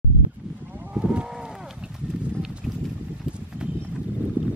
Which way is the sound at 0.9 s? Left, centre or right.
Centre.